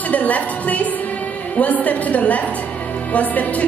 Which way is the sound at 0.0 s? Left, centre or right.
Left.